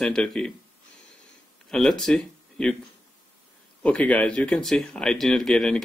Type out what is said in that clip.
enter key. And let's see. Okay guys, you can see I did not get any.